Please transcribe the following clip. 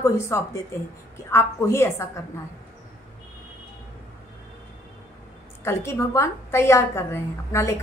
को ही सौंप देते हैं कि आपको ही ऐसा करना है। कल्कि भगवान तैयार कर रहे हैं अपना।